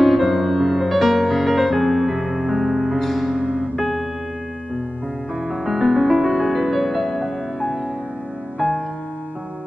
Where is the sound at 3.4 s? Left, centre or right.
Centre.